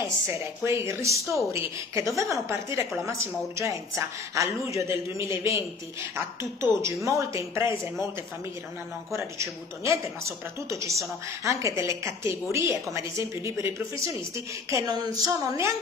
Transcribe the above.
Essere quei ristori che dovevano partire con la massima urgenza a luglio del 2020, a tutt'oggi molte imprese e molte famiglie non hanno ancora ricevuto niente, ma soprattutto ci sono anche delle categorie, come ad esempio i liberi professionisti, che non sono neanche